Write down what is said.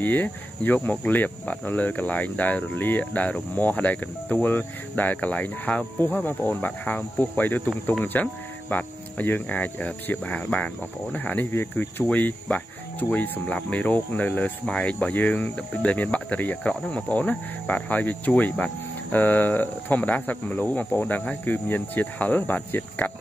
យកមកលាបបាទនៅលើកន្លែងដែលរលាកដែលរមាស់ដែលកន្ទួលដែលកន្លែងហើមពោះបងប្អូនបាទហើមពោះໄວទៅទុងទុងអញ្ចឹងបាទយើងអាចព្យាបាលបានបងប្អូនណា។អានេះវាគឺជួយបាទជួយសម្លាប់មេរោគនៅលើស្បែករបស់យើងដែលមានបាក់តេរីអាក្រក់ហ្នឹងបងប្អូនណាបាទហើយវាជួយបាទធម្មតាស្លឹកម្លូបងប្អូនដឹងហើយគឺមានជាតិហឹរបាទជាតិកាត់។